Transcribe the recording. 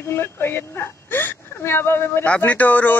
এগুলো কইেন না, আমি অভাবে। আপনি তো।